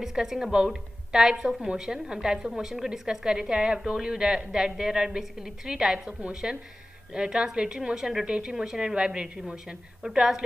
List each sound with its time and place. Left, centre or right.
0.0 s a woman's voice: centre